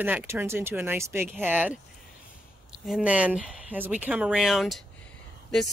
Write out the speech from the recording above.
And that turns into a nice big head. And then as we come around this